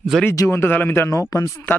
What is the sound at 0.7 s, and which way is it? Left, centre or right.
Speech, left.